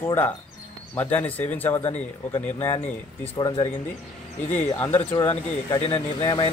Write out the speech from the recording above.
కూడా మద్యాన్ని సేవించవద్దని ఒక నిర్ణయాన్ని తీసుకోవడం జరిగింది. ఇది అందరూ చూడడానికి కఠిన నిర్ణయమైన.